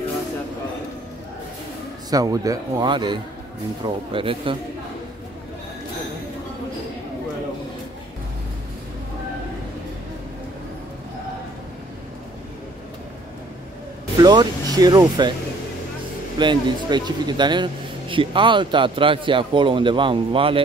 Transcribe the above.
Se aude o arie dintr-o operetă. Flori și rufe. Splendid, specific italian. Și altă atracție acolo undeva în vale.